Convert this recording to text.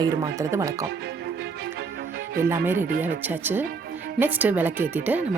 கயிறு மாற்றுறது வழக்கம். எல்லாமே ரெடியாக வச்சாச்சு. நெக்ஸ்ட்டு விளக்கேற்றிட்டு நம்ம